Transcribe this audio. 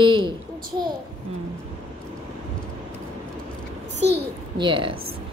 J. C. Yes.